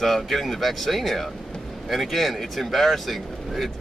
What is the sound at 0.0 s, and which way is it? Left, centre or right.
Speech, centre.